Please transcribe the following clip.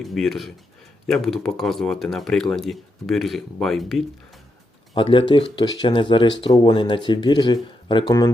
Біржі. Я буду показувати на прикладі біржі Bybit. А для тих, хто ще не зареєстрований на цій біржі, рекомендую.